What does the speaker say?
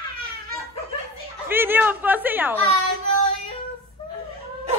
Filhinho ficou sem aula. Ai, meu Deus.